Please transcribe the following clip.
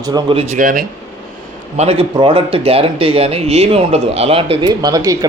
గురించి కానీ మనకి ప్రోడక్ట్ గ్యారంటీ కానీ ఏమీ ఉండదు. అలాంటిది మనకి ఇక్కడ.